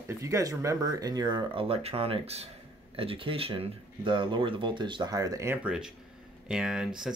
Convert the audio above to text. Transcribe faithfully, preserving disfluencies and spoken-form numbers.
If you guys remember in your electronics education, the lower the voltage, the higher the amperage. And since